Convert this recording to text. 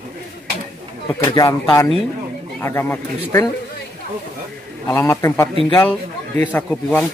Pekerjaan tani, agama Kristen, alamat tempat tinggal Desa Kopiwang,